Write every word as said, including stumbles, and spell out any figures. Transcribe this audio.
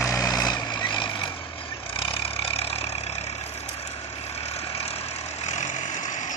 (no speech)